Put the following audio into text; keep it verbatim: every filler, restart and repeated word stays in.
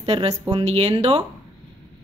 Respondiendo.